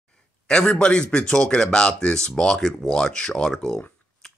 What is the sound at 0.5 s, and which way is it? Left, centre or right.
Speech, centre.